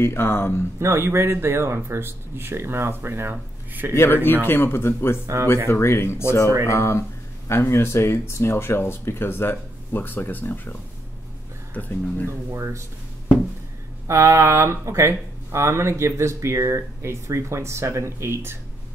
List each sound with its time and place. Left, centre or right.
0.0 s speech: left
0.7 s speech: right
3.9 s speech: left
12.3 s speech: right
14.0 s a sound: right
14.9 s speech: right